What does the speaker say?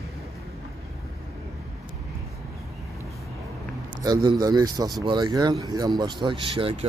Oldinda место si bor ekan, yonboshda kichkina.